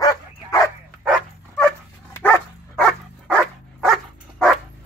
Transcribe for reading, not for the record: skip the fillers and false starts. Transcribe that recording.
(no speech)